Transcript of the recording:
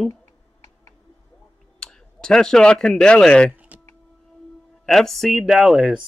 Tesho Akindele, FC Dallas.